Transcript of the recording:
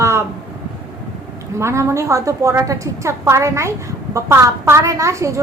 মানহামণি হয়তো পড়াটা ঠিকঠাক পারে নাই বা পারে না, সেই।